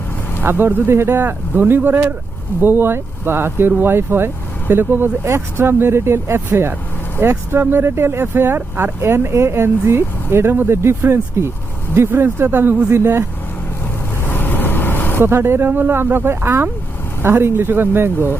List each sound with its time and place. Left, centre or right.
0.4 s speech: right
5.2 s speech: right
14.3 s vehicle: left
15.2 s speech: right